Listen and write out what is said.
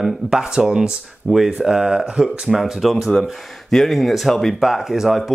batons with hooks mounted onto them. The only thing that's held me back is I've